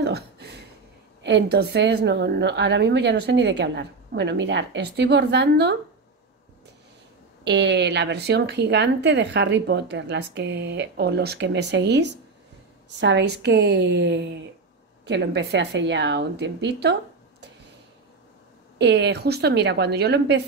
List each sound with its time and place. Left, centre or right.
0.0 s a sound: right
1.2 s speech: right
7.4 s speech: right
18.8 s speech: right